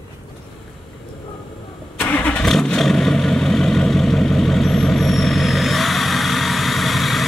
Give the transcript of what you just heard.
(no speech)